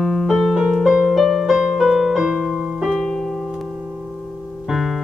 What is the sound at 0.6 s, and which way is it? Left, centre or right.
Music, centre.